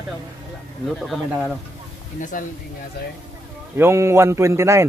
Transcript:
Luto kami ng ano. Inasal nga, sir. Yung 129.